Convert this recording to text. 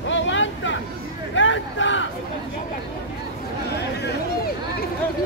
هو انت.